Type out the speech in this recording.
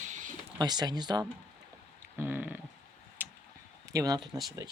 Ось це гніздо. І вона тут не сидить.